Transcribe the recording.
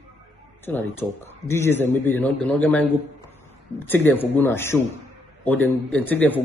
Wetin una de tɔk? DJs dɛn, mebi dɛn nɔ gɛt maynd go tek dɛn fɔ go na sho, ɔ dɛn tek dɛn fɔ